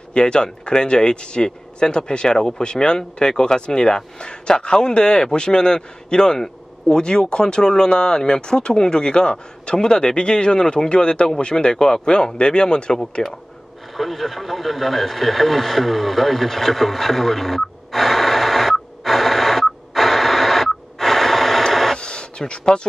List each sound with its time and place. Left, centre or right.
0.1 s speech: left
13.9 s radio: centre
21.9 s a sound: left
22.7 s speech: left